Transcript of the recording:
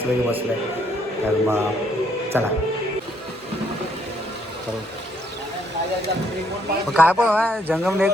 बसलोय. तर मग चला चला. मग काय पण जंगम.